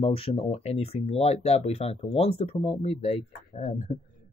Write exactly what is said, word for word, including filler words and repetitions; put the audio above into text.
Promotion or anything like that, but if Anchor wants to promote me, they can.